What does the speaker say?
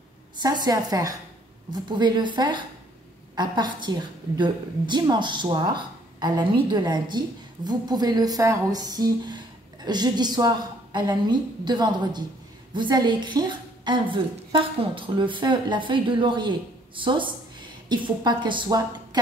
Ça, c'est à faire. Vous pouvez le faire à partir de dimanche soir à la nuit de lundi. Vous pouvez le faire aussi jeudi soir à la nuit de vendredi. Vous allez écrire un vœu. Par contre, la feuille de laurier sauce, il ne faut pas qu'elle soit